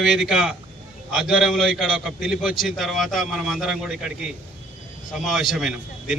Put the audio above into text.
వేదిక ఆధ్వర్యంలో ఇక్కడ ఒక పిలుపు వచ్చిన తర్వాత మనం అందరం కూడా ఇక్కడికి సమావేశమైనాం. దీన్ని.